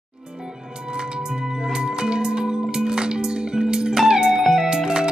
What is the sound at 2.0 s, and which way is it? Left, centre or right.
Music, right.